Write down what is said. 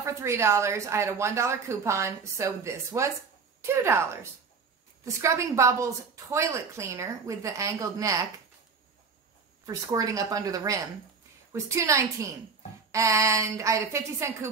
For $3. I had a $1 coupon, so this was $2. The Scrubbing Bubbles toilet cleaner with the angled neck for squirting up under the rim was $2.19. And I had a 50-cent coupon.